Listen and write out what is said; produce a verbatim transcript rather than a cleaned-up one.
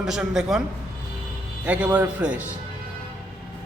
Condition দেখুন, একেবারে fresh.